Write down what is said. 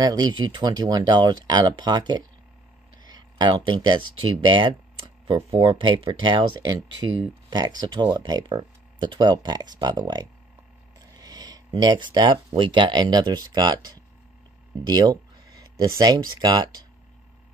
That leaves you $21 out of pocket. I don't think that's too bad for 4 paper towels and 2 packs of toilet paper. The 12 packs, by the way. Next up, we got another Scott deal. The same Scott.